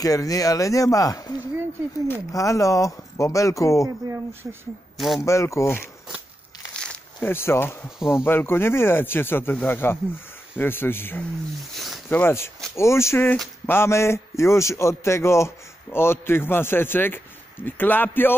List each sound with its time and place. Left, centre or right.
0.0 s speech: left
2.3 s speech: left
4.1 s speech: right
4.9 s speech: centre
5.2 s speech: left
6.8 s a sound: centre
7.2 s a man's voice: left
8.0 s speech: centre
8.3 s a man's voice: left
11.7 s a sound: centre
12.1 s a man's voice: left
12.7 s a man's voice: left